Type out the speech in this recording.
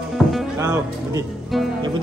कहाँ हो बुद्धि?